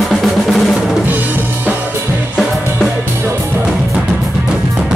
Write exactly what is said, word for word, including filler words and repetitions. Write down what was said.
There is no room, Mother Nature taking over.